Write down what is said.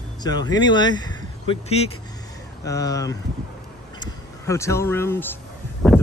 So anyway, quick peek. Hotel rooms at the